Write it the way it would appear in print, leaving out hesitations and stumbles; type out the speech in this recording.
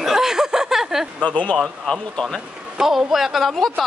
나 너무 아무것도 안 해? 어, 오빠 약간 아무것도.